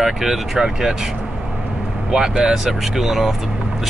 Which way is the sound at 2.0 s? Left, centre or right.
Centre.